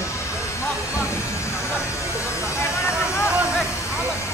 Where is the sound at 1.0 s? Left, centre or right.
Left.